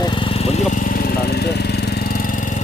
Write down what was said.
먼지가 푹 나는데.